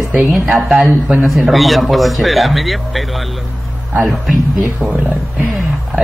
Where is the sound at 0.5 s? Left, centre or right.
Centre.